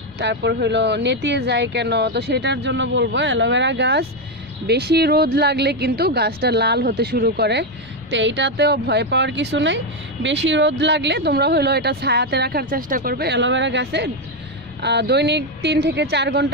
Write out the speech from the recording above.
তারপর হলো নেতিয়ে যায় কেন, তো সেটার জন্য বলবো অ্যালোভেরা গাছ বেশি রোদ লাগলে কিন্তু গাছটা লাল হতে শুরু করে। তো এইটাতেও ভয় পাওয়ার কিছু নেই। বেশি রোদ লাগলে তোমরা হলো এটা ছায়াতে রাখার চেষ্টা করবে। অ্যালোভেরা গাছে দৈনিক 3 থেকে 4 ঘন্টা।